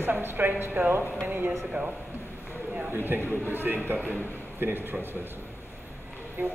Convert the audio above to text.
Some strange girl many years ago. Yeah. Do you think we'll be seeing that in Finnish translation? You